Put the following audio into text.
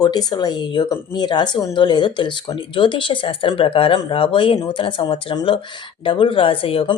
కోటీశ్వరులయ్యే యోగం మీ రాశి ఉందో లేదో తెలుసుకోండి. జ్యోతిష్య శాస్త్రం ప్రకారం రాబోయే నూతన సంవత్సరంలో డబుల్ రాజయోగం.